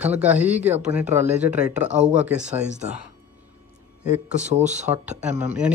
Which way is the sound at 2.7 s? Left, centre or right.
Right.